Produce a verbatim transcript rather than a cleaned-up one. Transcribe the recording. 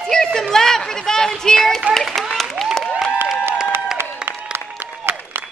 Here's some love for the volunteers. First group.